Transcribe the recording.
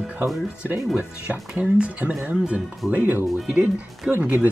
Colors today with Shopkins, M&Ms, and Playdoh. If you did, go ahead and give this